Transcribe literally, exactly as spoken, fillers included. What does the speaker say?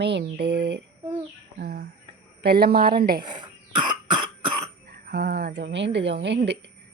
ചുമയുണ്ട്. ആ, ഇപ്പം എല്ലാം മാറണ്ടേ? ആ, ചുമയുണ്ട്, ചുമയുണ്ട്.